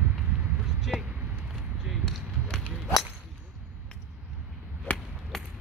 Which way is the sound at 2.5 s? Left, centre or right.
Centre.